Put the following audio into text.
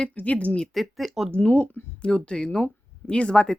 Відмітити одну людину, її звати.